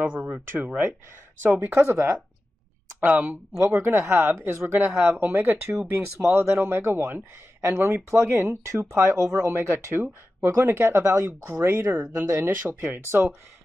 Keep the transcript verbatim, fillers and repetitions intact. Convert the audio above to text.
Over root two, right? So because of that, um, what we're gonna have is we're gonna have omega two being smaller than omega one, and when we plug in two pi over omega two, we're going to get a value greater than the initial period. So